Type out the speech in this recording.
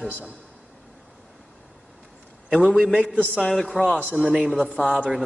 And when we make the sign of the cross in the name of the Father and